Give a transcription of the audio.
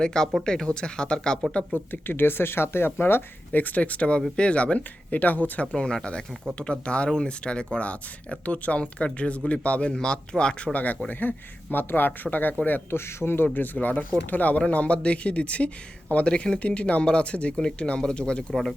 এই কাপড়টা, এটা হচ্ছে হাতার কাপড়টা, প্রত্যেকটি ড্রেসের সাথে আপনারা এক্সট্রা এক্সট্রাভাবে পেয়ে যাবেন। এটা হচ্ছে আপনার ওনাটা, দেখেন কতটা দারুণ স্টাইলে করা আছে। এত চমৎকার ড্রেসগুলি পাবেন মাত্র 800 টাকা করে। হ্যাঁ, মাত্র 800 টাকা করে এত সুন্দর ড্রেসগুলো অর্ডার করতে হলে আবারও নাম্বার দেখিয়ে দিচ্ছি। আমাদের এখানে তিনটি নাম্বার আছে, যে কোনো একটি নাম্বারে যোগাযোগ করে অর্ডার।